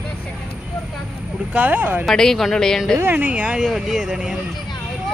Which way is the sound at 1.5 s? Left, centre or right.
Right.